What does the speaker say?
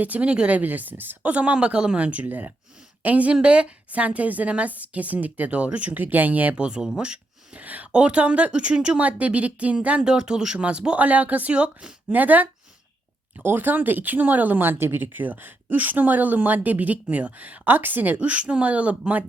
Üretimini görebilirsiniz. O zaman bakalım öncüllere. Enzim B sentezlenemez, kesinlikle doğru çünkü gen Y bozulmuş. Ortamda 3. madde biriktiğinden 4 oluşmaz. Bu alakası yok. Neden? Ortamda 2 numaralı madde birikiyor. 3 numaralı madde birikmiyor. Aksine 3 numaralı madde